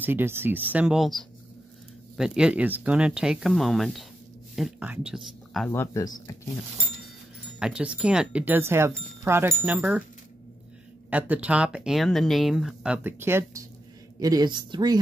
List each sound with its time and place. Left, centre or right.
0.0 s speech: centre
5.7 s speech: centre
7.5 s speech: centre
11.1 s speech: centre